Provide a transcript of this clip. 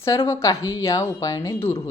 सर्व काही या उपायाने दूर होते.